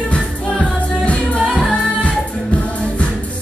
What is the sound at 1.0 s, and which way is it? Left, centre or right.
Music, left.